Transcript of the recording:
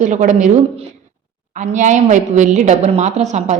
కూడా మీరు అన్యాయం వైపు వెళ్ళి డబ్బును మాత్రం సంపాదించారు.